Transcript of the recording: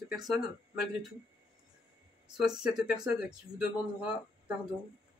Personne, malgré tout. Soit c'est cette personne qui vous demandera pardon.